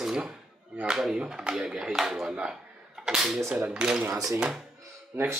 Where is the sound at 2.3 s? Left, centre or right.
Centre.